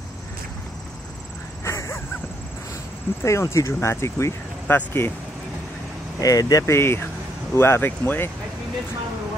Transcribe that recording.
M fè yon ti dramatik, wi, paske depi ou avèk mwen.